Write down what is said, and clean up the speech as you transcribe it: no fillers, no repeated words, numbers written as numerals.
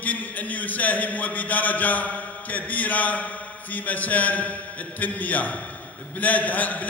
يمكن أن يساهم وبدرجة كبيرة في مسار التنمية. بلادنا.